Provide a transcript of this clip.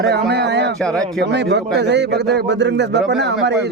અમે અહીંયા અમે ભક્ત છે બજરંગદાસ બાપાના, અમારે.